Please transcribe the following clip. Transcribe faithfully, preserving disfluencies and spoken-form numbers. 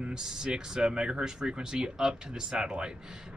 six uh, megahertz frequency up to the satellite.